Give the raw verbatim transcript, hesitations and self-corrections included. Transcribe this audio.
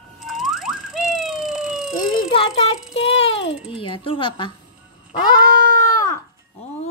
Ini kata. Iya, itu apa? Oh. Oh.